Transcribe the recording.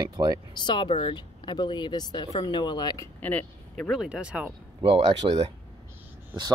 Plate. Sawbird, I believe, is the from Noelec, and it really does help. Well, actually, the